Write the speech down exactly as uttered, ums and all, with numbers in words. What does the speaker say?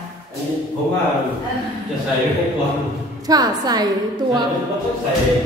อันนี้ผมว่าจะใส่ให้ก่อน ค่ะใส่ตัว มันต้องใส่